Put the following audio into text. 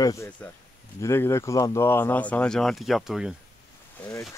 Evet. Eser. Güle güle kullan. Doğa anan sana cömertlik yaptı bugün. Evet.